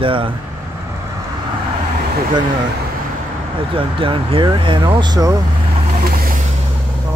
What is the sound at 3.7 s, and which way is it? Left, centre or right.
Speech, right.